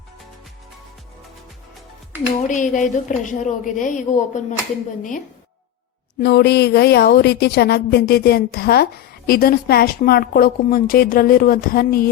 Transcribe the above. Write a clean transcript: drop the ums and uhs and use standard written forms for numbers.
ನೋಡಿ, ಈಗ ಇದು ಪ್ರೆಷರ್ ಹೋಗಿದೆ. ಈಗ ಓಪನ್ ಮಾಡ್ತೀನಿ ಬನ್ನಿ. ನೋಡಿ, ಈಗ ಯಾವ ರೀತಿ ಚೆನ್ನಾಗಿ ಬೆಂದಿದೆ ಅಂತ. ಇದನ್ನು ಸ್ಮ್ಯಾಶ್ ಮಾಡ್ಕೊಳ್ಳೋಕ್ಕೂ ಮುಂಚೆ ಇದರಲ್ಲಿರುವಂತಹ ನೀರು.